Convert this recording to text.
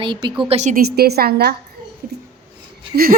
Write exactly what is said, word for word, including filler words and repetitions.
आणि पिकू कशी दिसते सांगा.